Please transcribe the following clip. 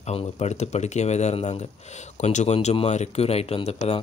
அவங்க படுத்த படுக்கையாகவே தான் இருந்தாங்க. கொஞ்சம் கொஞ்சமாக ரெக்யூர் ஆகிட்டு வந்தப்போ தான்.